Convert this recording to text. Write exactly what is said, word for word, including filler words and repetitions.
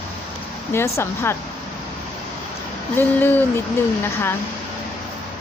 เนื้อสัมผัส ลื่นๆนิดนึงนะคะ